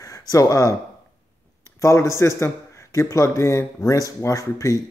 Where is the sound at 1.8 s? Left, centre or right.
Left.